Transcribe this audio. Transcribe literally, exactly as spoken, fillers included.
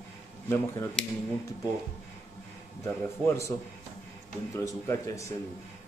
Vemos que no tiene ningún tipo de refuerzo dentro de su cacha, es el